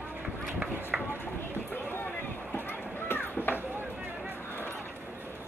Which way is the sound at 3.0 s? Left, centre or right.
Left.